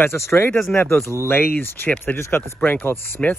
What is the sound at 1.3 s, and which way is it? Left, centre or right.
Speech, left.